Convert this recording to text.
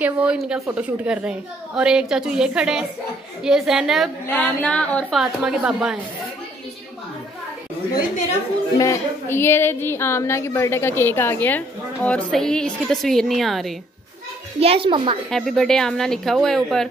कि वो इनका फोटो शूट कर रहे हैं और एक चाचू ये खड़े हैं, ये ज़ैनब, आमना और फातिमा के बाबा हैं। मैं ये जी आमना की बर्थडे का केक आ गया है और सही इसकी तस्वीर नहीं आ रही। यस मम्मा। हैप्पी बर्थडे आमना लिखा हुआ है ऊपर।